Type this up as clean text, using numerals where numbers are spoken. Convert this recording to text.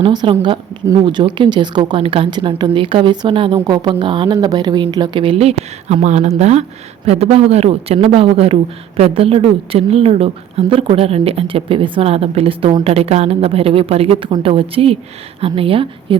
అనవసరంగా నువ్వు జోక్యం చేసుకోకు అని కాంచన అంటుంది. ఇక విశ్వనాథం కోపంగా ఆనంద భైరవి ఇంట్లోకి వెళ్ళి, అమ్మ ఆనంద, పెద్ద బావగారు, చిన్న బావగారు, పెద్దల్లుడు, చిన్నల్లుడు అందరూ కూడా రండి అని చెప్పి విశ్వనాథం పిలుస్తూ ఉంటాడు. ఇక ఆనంద భైరవి పరిగెత్తుకుంటూ వచ్చి, అన్నయ్య,